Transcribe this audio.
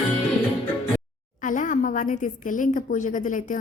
అలా అమ్మవారిని తీసుకెళ్ళి ఇంకా పూజ గదులు అయితే.